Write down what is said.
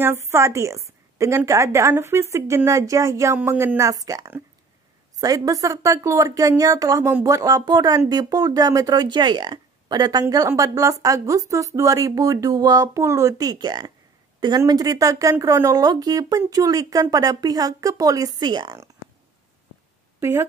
Sadis dengan keadaan fisik jenazah yang mengenaskan. Said beserta keluarganya telah membuat laporan di Polda Metro Jaya pada tanggal 14 Agustus 2023 dengan menceritakan kronologi penculikan pada pihak kepolisian. Pihak